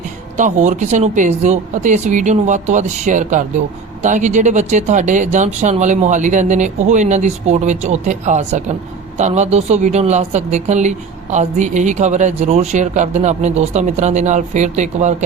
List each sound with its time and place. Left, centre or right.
0.3 s speech: right